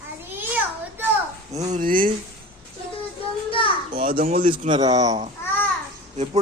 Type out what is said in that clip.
ఎవరి? దొంగలు తీసుకున్నారా? ఎప్పుడు?